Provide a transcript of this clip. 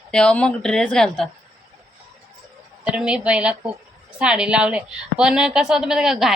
तेव्हा मग ड्रेस घालतात. तर मी पहिला खूप साडी लावले, पण कसं होतं माहिती का?